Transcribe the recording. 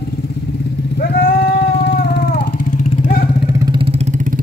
Tegak!